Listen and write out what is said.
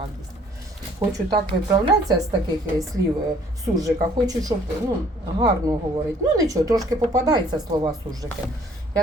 Радість. Хочу так виправлятися з таких слів суржика, хочу, щоб, ну, гарно говорити. Ну нічого, трошки попадаються слова суржики. Я